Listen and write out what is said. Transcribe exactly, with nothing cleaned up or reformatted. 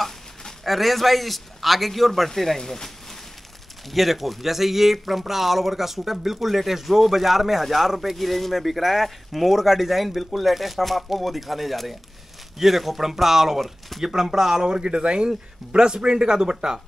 Range wise आगे की ओर बढ़ते रहेंगे। ये देखो, जैसे ये परंपरा ऑल ओवर का सूट है, बिल्कुल लेटेस्ट, जो बाजार में हजार रुपए की रेंज में बिक रहा है, मोर का डिजाइन बिल्कुल लेटेस्ट, हम आपको वो दिखाने जा रहे हैं। ये देखो परंपरा ऑल ओवर, ये परंपरा ऑल ओवर की design, brush print का दुपट्टा।